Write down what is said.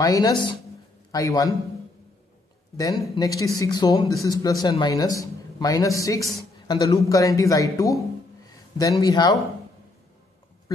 Minus I1. Then next is 6 ohm, this is plus and minus, minus 6, and the loop current is I2. Then we have